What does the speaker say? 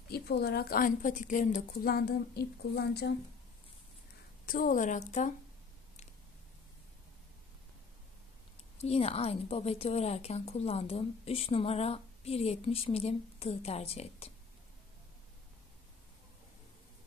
İp olarak aynı patiklerimde kullandığım ip kullanacağım. Tığ olarak da yine aynı babeti örerken kullandığım 3 numara 1.70 milim tığ tercih ettim.